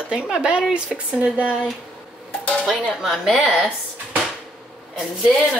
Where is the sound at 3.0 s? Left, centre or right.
Centre.